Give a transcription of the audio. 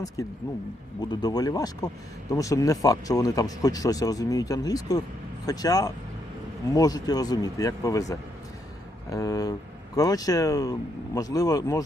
Ну, буде доволі важко, тому що не факт, що вони там хоч щось розуміють англійською, хоча можуть і розуміти, як повезе. Коротше, можливо,